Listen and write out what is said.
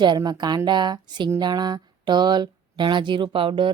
જારમાં કાંદા, શિંગદાણા, તલ, ધાણા જીરું પાવડર.